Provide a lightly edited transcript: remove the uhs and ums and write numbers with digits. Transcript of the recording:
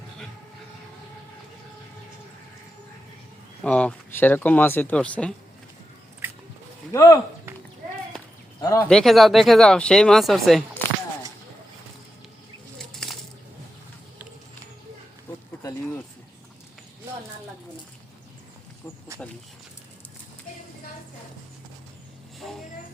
ও সেরকম মাছই তো উঠছে। দেখে যাও, দেখে যাও, সেই মাছ উঠছে। কোতালি উঠছে। কোতালি।